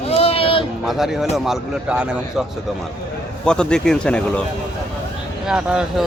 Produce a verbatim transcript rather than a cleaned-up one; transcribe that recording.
একদম মাঝারি হলেও মালগুলো টান এবং চকচকে মাল। কত দিয়ে কিনছেন এগুলো? আঠারোশো।